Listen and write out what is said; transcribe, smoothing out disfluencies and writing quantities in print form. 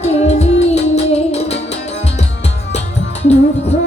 নিয়ে দুঃখ।